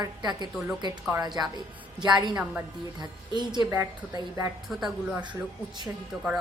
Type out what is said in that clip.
টাকে তো লোকেট করা যাবে, যারই নাম্বার দিয়ে থাক। এই যে ব্যর্থতা, এই ব্যর্থতাগুলো আসলে উৎসাহিত করা।